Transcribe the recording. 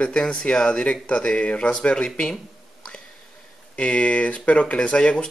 Competencia directa de Raspberry Pi. Espero que les haya gustado.